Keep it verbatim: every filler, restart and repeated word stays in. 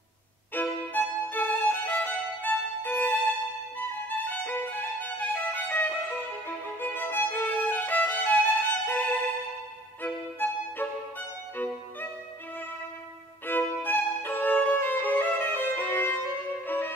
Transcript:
(no speech)